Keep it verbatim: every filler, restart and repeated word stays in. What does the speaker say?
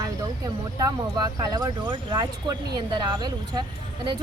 દઉં કે મોટા મવા, કાલાવડ રોડ, રાજકોટની અંદર આવેલું છે અને જો.